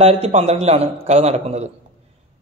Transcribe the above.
2012-ലാണ് കഥ നടക്കുന്നത്.